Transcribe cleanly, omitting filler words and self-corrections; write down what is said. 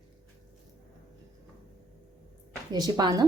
अशी पानं.